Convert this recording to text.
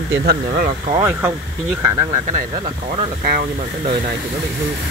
Tiền thân của nó là có hay không, thì như khả năng là cái này rất là có, rất là cao, nhưng mà cái đời này thì nó bị hư.